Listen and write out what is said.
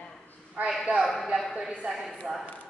All right, go. You have 30 seconds left.